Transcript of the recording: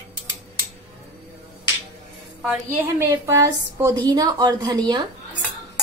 और ये है मेरे पास पुदीना और धनिया।